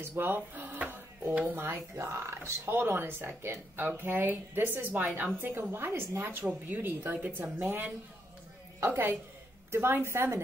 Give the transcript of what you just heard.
As well. Oh my gosh. Hold on a second. Okay. This is why I'm thinking, why does natural beauty, like it's a man? Okay. Divine Feminine.